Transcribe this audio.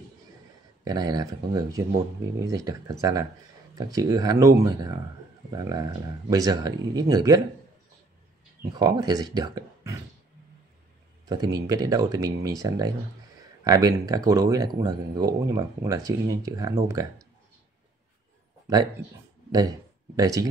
Cái này là phải có người chuyên môn mới dịch được. Thật ra là các chữ Hán Nôm này là bây giờ ít người biết, khó có thể dịch được. Rồi thì mình biết đến đâu thì mình xem đấy thôi. Hai bên các câu đối này cũng là gỗ nhưng mà cũng là chữ Hán Nôm cả. Đấy, đây chính.